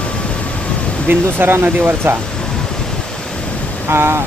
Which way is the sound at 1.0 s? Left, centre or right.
Right.